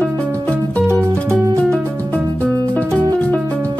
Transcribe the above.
(no speech)